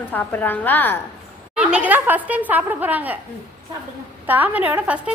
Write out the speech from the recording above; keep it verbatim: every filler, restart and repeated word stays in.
சாப்பிட்றாங்களா? இன்னைக்கு தான் first time சாப்பிட போறாங்க. சாப்பிடுங்க. தாமரையோட ஃபர்ஸ்ட் டைம்.